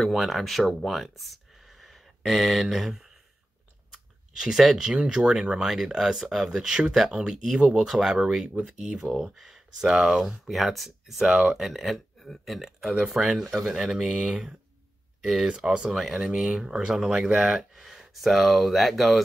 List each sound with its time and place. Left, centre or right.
0.0 s speech: centre
3.9 s a sound: centre
5.0 s speech: centre
11.2 s speech: centre
11.5 s speech: centre